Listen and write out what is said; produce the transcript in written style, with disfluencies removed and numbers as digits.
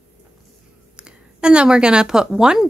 And then we're going to put one